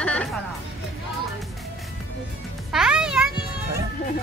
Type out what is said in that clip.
はい、ヤニ。